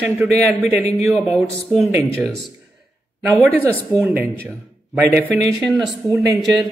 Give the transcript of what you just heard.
And today I'll be telling you about spoon dentures. Now, what is a spoon denture? By definition, a spoon denture